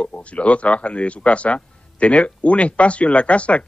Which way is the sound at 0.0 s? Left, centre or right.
Left.